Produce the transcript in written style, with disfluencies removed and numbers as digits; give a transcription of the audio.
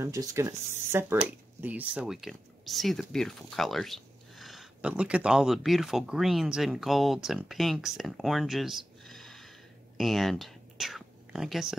I'm just going to separate these so we can see the beautiful colors. But look at all the beautiful greens and golds and pinks and oranges. And I guess